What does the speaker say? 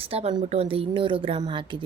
ಪಿಸ್ತಾ ಬಂದ್ಬಿಟ್ಟು ಒಂದು 200 ಗ್ರಾಮ್ ಹಾಕಿದ್ದೀನಿ.